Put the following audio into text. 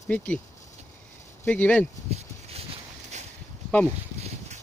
Miki, Miki, ven. Vamos.